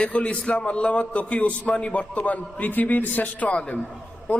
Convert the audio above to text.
শেখুল ইসলাম আল্লামা তকি উসমানী বর্তমান পৃথিবীর শ্রেষ্ঠ আলেম।